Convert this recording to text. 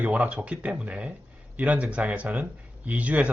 워낙 좋기 때문에 이런 증상에서는 2주에서